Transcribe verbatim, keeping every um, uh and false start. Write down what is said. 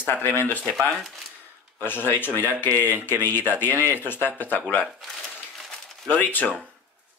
Está tremendo este pan. Por eso os he dicho, mirad qué, qué miguita tiene. Esto está espectacular. Lo dicho.